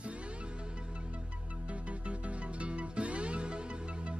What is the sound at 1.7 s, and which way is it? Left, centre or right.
Music, right.